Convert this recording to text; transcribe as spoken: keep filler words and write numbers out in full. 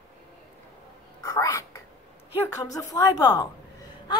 Crack! Here comes a fly ball.